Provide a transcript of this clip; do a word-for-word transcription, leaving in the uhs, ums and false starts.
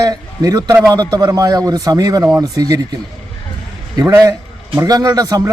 നിരുത്തരവാദിത്വപരമായ ഒരു സമീപനമാണ് സ്വീകരിക്കുന്നത്. ഇവിടെ മൃഗങ്ങളുടെ സംരക്ഷണം.